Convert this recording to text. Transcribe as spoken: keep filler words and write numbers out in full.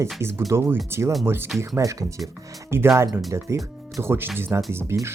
Із будовою тіла морських мешканців. Ідеально для тих, хто хоче дізнатись більше.